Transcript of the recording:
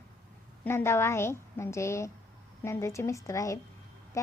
नंदावा आहे, म्हणजे नंदेचे मिस्टर आहेत. त्या.